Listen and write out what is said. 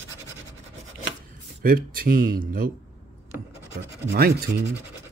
15. Nope. Got 19.